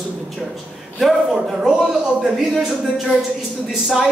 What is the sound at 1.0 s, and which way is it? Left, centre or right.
A woman's voice, centre.